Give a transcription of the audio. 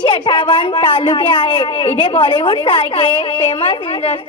58 तालुके आहे. इथे बॉलिवूड सारखे फेमस इंडस्ट्री.